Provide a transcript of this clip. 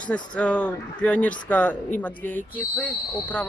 Pionirska ima dvije ekipe, upravo.